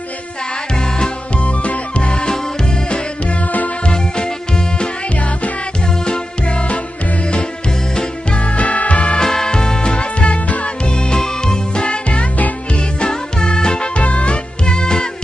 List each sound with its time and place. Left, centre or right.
0.8 s music: left
1.4 s music: left
2.0 s music: left
3.8 s music: left
6.1 s music: left
8.4 s music: left
9.1 s music: left
11.0 s music: left
13.9 s music: left
14.7 s music: left